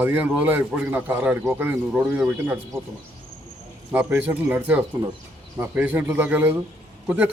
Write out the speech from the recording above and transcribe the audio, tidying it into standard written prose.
15 రోజులు ఇప్పటికి నా కారు ఆడిపోక నేను రోడ్డు మీద పెట్టి నడిచిపోతున్నా. నా పేషెంట్లు నడిచే వస్తున్నారు. నా పేషెంట్లు తగ్గలేదు కొద్దిగా.